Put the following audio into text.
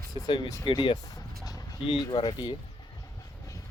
126 KDS ही variety आहे.